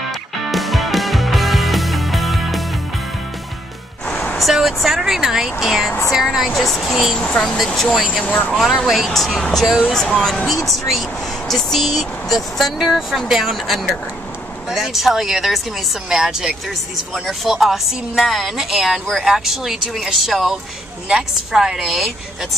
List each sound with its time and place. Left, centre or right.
0.5 s music: centre
4.1 s vehicle: left
4.4 s a woman's voice: centre
6.5 s a woman's voice: centre
7.2 s speech: centre
7.5 s a woman's voice: centre
21.1 s a woman's voice: centre